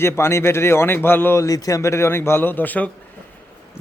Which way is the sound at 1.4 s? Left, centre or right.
Left.